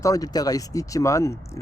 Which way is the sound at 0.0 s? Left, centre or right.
Centre.